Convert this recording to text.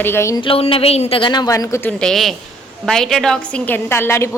ఇక ఇంట్లో ఉన్నవే ఇంతగానో వణుకుతుంటే బయట డాగ్స్ ఇంకెంత అల్లాడిపో.